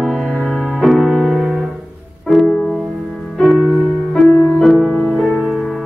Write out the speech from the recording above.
(no speech)